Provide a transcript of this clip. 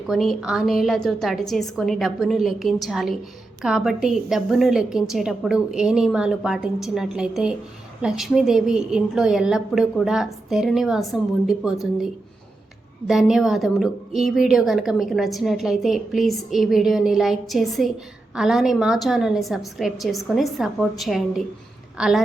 కొని ఆ నీళ్లతో తడి చేసుకొని డబ్బును లెక్కించాలి. కాబట్టి డబ్బును లెక్కించేటప్పుడు ఏ నియమాలు పాటించినట్లయితే లక్ష్మీదేవి ఇంట్లో ఎల్లప్పుడూ కూడా స్థిర నివాసం ఉండిపోతుంది. ధన్యవాదములు. ఈ వీడియో కనుక మీకు నచ్చినట్లయితే ప్లీజ్ ఈ వీడియోని లైక్ చేసి అలానే మా ఛానల్ని సబ్స్క్రైబ్ చేసుకొని సపోర్ట్ చేయండి. అలా.